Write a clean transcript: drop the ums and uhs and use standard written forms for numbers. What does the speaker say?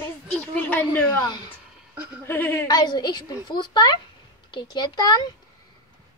Ich bin ein Nerd. Also ich spiele Fußball, gehe klettern.